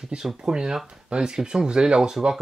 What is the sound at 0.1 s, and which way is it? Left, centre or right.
Speech, right.